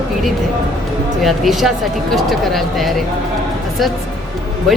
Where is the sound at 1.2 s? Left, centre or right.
Centre.